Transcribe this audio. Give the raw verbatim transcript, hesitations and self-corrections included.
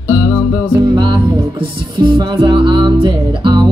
Alarm bells in my head, 'cause if he finds out I'm dead, I